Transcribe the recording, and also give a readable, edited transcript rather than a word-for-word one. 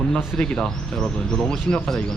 존나 쓰레기다, 여러분. 너 너무 심각하다, 이건.